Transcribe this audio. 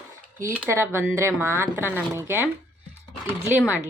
ಈ ಥರ ಬಂದರೆ ಮಾತ್ರ ನಮಗೆ ಇಡ್ಲಿ ಮಾಡಲಿ.